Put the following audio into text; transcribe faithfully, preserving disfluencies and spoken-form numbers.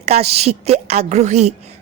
কাজ শিখতে আগ্রহী।